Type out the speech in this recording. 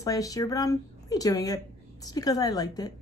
Last year, but I'm redoing it just because I liked it.